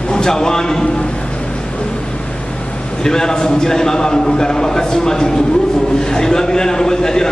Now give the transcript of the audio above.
Kutawami. Leo ya rasubuti rahima pvanu, kukarangwa kasi umati mtukufu, alidwambila na roho zadira